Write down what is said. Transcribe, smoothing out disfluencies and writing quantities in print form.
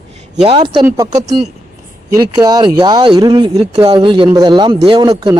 யார் தன் பக்கத்தில் இருக்கிறார், யார் இருளில் இருக்கிறார்கள் என்பதெல்லாம் தேவனுக்கு.